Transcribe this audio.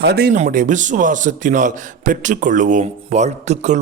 அதை நம்முடைய விசுவாசத்தினால் பெற்றுக்கொள்ளுவோம். வாழ்த்துக்கள்.